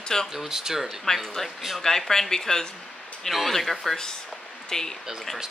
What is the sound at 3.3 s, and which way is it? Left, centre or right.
Speech, centre.